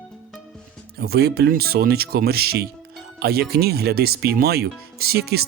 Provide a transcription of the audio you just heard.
Виплюнь, сонечко, мерщій. А як ні, гляди, спіймаю, всі кістки.